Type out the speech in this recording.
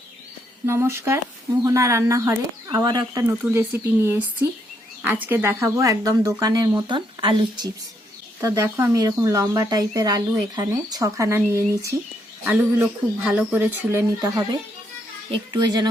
নমস্কার, মোহনা রান্নাঘরে আবার একটা নতুন রেসিপি নিয়ে এসেছি। আজকে দেখাবো একদম দোকানের মতন আলুর চিপস। তো দেখো, আমি এরকম লম্বা টাইপের আলু এখানে ছখানা নিয়ে নিচ্ছি। আলুগুলো খুব ভালো করে ছুলে নিতে হবে, একটুও যেন।